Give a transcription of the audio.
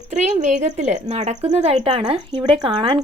എത്രയും വേഗത്തിൽ നടക്കുന്നതായിട്ടാണ് ഇവിടെ കാണാൻ.